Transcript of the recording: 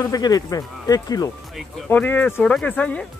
रुपये के रेट में 1 किलो। और ये सोडा कैसा है ये?